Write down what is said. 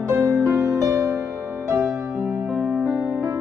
(no speech)